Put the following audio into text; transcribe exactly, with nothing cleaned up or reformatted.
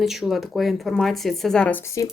Не чула такої інформації. Це зараз всі.